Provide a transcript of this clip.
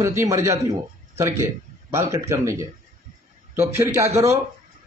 रहती, मर जाती वो सर के बाल कट करने के। तो फिर क्या करो?